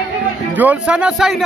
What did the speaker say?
Ndiol Sana sayna.